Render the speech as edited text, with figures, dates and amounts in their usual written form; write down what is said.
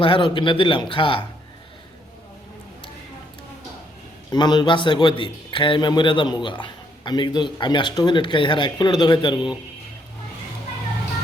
হ্যাঁ কিনে দিলাম, খা। মানুষ বাঁচে কয়দিন খাই, আমি মরে যাবো গা। আমি 8 প্লেট খাই, হ্যাঁ এক প্লেট তো খাইতে পারবো।